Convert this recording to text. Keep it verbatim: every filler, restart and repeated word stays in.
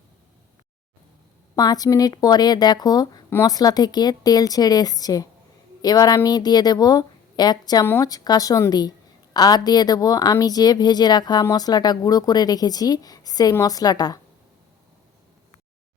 পাঁচ মিনিট পরে দেখো মশলা থেকে তেল ছেড়ে এসছে। এবার আমি দিয়ে দেব এক চামচ কাসন্দি, আর দিয়ে দেব আমি যে ভেজে রাখা মশলাটা গুঁড়ো করে রেখেছি সেই মশলাটা।